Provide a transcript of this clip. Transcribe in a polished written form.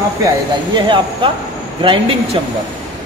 यहाँ पे आएगा। ये है आपका ग्राइंडिंग चैम्बर।